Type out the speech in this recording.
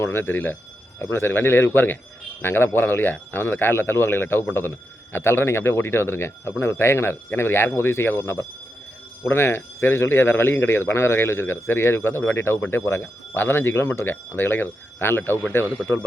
உடனே தெரியல அப்படின்னு. சரி வண்டியில் ஏறி உட்காருங்க, நாங்கள் தான் போகிறோம் வழியா, நான் வந்து அந்த காரில் தள்ளுவாங்களே டவ் பண்ணுறதுன்னு, நான் தள்ளுறேன், நீங்கள் அப்படியே ஓட்டிகிட்டே வந்துருங்க அப்படின்னு அவர் தயங்கினார். ஏன்னா இவர் யாருக்கும் உதவி செய்யாத ஒரு நபர். உடனே சரி சொல்லிட்டு வேறு வழியும் கிடையாது, பணம் வேறு கையில் வச்சிருக்காரு. சரி ஏறி உட்காந்து அப்படி வண்டி டவ் பண்ணிட்டே போகிறாங்க. 15 கிலோமீட்டருங்க அந்த இளைஞர் காரில் டவ் பண்ணிட்டே வந்து பெட்ரோல்.